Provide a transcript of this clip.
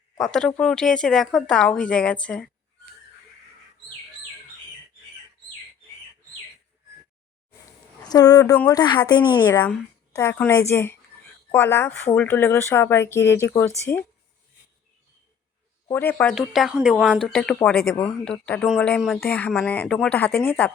কতটা উপরে উঠিয়েছি দেখো, তাও ভিজে গেছে। তো ডোঙ্গলটা হাতে নিয়ে নিলাম। তো এখন এই যে কলা ফুল টুল এগুলো সব আর কি রেডি করছি। করে পর দুধটা এখন দেবো না, দুধটা একটু পরে দেবো। দুধটা ডোঙ্গলের মধ্যে মানে ডোঙ্গলটা হাতে নিয়ে তারপর।